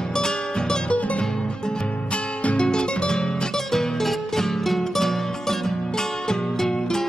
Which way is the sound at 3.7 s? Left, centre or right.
Centre.